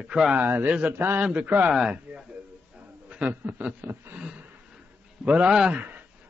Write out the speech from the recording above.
Cry. There's a time to cry. But I